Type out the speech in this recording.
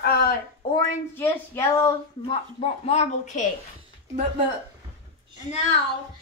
Orange, just yellow marble cake. And now.